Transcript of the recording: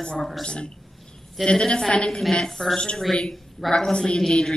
foreperson. Did the defendant commit first-degree recklessly endangering